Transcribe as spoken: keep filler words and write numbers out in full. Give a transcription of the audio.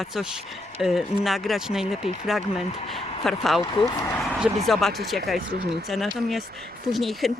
Coś y, nagrać, najlepiej fragment farfałków, żeby zobaczyć, jaka jest różnica. Natomiast później chętnie.